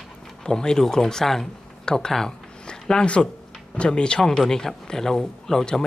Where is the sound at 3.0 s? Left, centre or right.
Left; by 5.7 s centre.